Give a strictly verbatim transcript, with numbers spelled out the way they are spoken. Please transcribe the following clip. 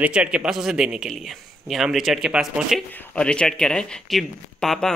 Richard के पास उसे देने के लिए। यहाँ हम रिचर्ड के पास पहुँचे और रिचर्ड कह रहा है कि पापा।